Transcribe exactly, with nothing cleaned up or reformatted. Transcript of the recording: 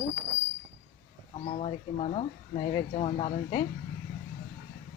అమ్మవారికి మనం నైవేద్యం వండాలంటే.